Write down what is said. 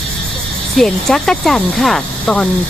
เสียงจักจั่นค่ะ ตอน